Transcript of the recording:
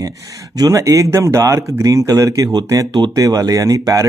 जो ना एकदम dark green colour के होते हैं, तोते वाले यानी पैरट।